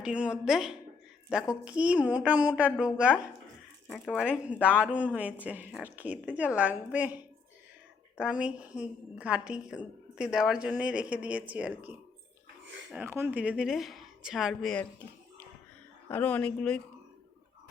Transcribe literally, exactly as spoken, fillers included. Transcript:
ঘাটির মধ্যে দেখো কি মোটা মোটা ডোগা, একেবারে দারুণ হয়েছে, আর খেতে যা লাগবে। তা আমি ঘাটিতে দেওয়ার জন্যই রেখে দিয়েছি আর কি। এখন ধীরে ধীরে ছাড়বে আর কি। আরও অনেকগুলোই।